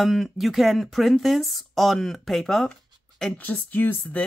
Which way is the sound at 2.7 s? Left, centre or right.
Centre.